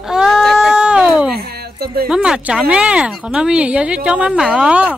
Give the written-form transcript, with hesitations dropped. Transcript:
Maj mam tsav me, qhov no me nyuam yaus coob coob maj mam os.